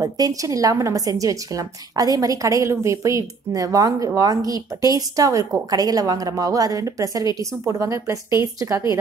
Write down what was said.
Tension இல்லாமல் நம்ம செஞ்சு வச்சுக்கலாம். அதே மாதிரி கடைகளும் போய் வாங்கி டேஸ்ட்டாகவும் இருக்கும். கடைகளில் வாங்குற மாவு அது வந்து ப்ரிசர்வேட்டிவ்ஸும் போடுவாங்க, ப்ளஸ் டேஸ்ட்டுக்காக.